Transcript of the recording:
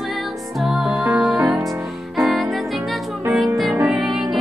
Will start, and the thing that will make them ring.